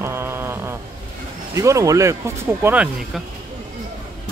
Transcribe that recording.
이거는 원래 코스트코 건 아니니까.